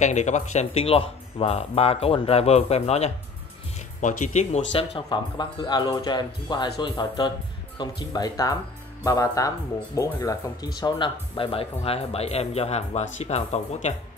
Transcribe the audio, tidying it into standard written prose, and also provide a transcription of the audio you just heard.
Để các bác xem tiếng loa và ba cấu hình driver của em nó nha. Mọi chi tiết mua sắm sản phẩm các bác cứ alo cho em chính qua hai số điện thoại trên 0978 338 14 hoặc là 0965 770227, em giao hàng và ship hàng toàn quốc nha.